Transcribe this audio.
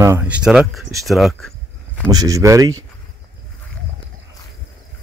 يشترك، اشتراك مش إجباري.